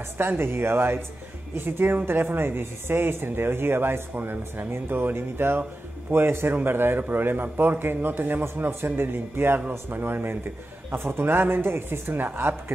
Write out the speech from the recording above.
Bastantes gigabytes, y si tienen un teléfono de 16, 32 gigabytes con almacenamiento limitado, puede ser un verdadero problema porque no tenemos una opción de limpiarlos manualmente. Afortunadamente existe una app que